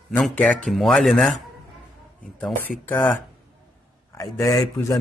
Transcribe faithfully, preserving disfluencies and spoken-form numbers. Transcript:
Não quer que molhe, né? Então fica a ideia aí pros amigos.